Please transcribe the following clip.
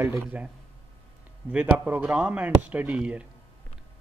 Exam with a program and study year.